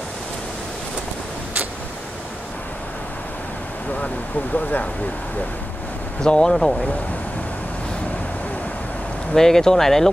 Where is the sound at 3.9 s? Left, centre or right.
Left.